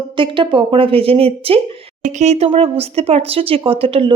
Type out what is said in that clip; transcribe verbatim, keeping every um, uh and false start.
প্রত্যেকটা পকোড়া ভেজে নিচ্ছি। দেখেই তোমরা বুঝতে পারছো যে কতটা।